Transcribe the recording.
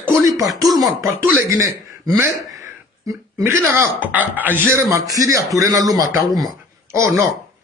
Connu par tout le monde, par tous les Guinéens. Mais mixi naxa a gérer ma Sidya Touré na luma tanguma. Oh non.